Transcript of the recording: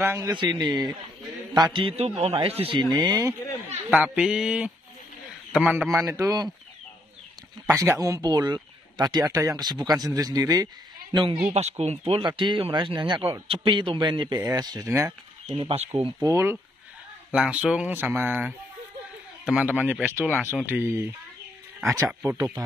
Orang ke sini. Tadi itu Om Rais di sini, tapi teman-teman itu pas nggak ngumpul. Tadi ada yang kesibukan sendiri-sendiri, nunggu pas kumpul. Tadi Om Rais nanya kok sepi tumben YPS. Jadinya ini pas kumpul langsung sama teman-teman YPS tuh langsung diajak foto.